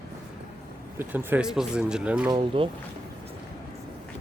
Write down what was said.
Bütün fast food zincirlerinin olduğu.